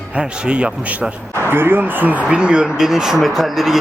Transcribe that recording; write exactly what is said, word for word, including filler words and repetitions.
Her şeyi yapmışlar. Görüyor musunuz bilmiyorum. Gelin şu metalleri.